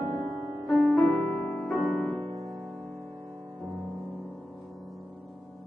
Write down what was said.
(no speech)